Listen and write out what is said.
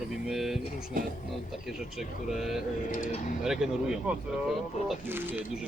Robimy różne, no, takie rzeczy, które regenerują, tak, po takich dużych.